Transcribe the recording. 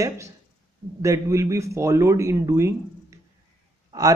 Steps that will be followed in doing are.